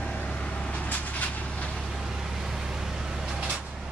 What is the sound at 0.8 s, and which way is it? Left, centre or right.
Vehicle, left.